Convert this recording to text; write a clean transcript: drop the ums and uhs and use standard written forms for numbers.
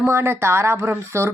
Dharapuram.